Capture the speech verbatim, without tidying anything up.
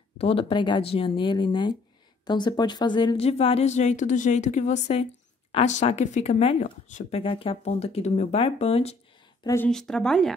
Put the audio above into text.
Toda pregadinha nele, né? Então, você pode fazer ele de vários jeitos, do jeito que você achar que fica melhor. Deixa eu pegar aqui a ponta aqui do meu barbante pra gente trabalhar.